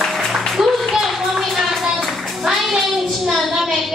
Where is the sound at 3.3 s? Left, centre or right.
Centre.